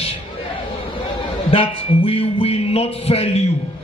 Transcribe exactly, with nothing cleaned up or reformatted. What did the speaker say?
That we will not fail you.